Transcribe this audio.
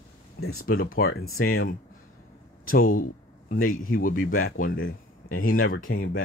They split apart, and Sam told Nate he would be back one day, and he never came back.